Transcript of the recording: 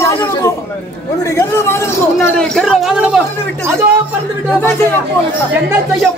உன்னுடைய கருட வாகனமோ அதோ பறந்து விட்டது. என்ன செய்ய?